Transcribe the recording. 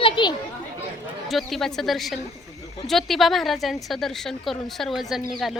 की ज्योतिबाचं दर्शन, ज्योतिबा महाराजांचं दर्शन करून सर्वजण निघालो.